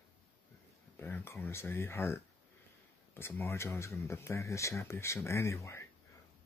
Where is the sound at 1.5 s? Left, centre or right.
Left.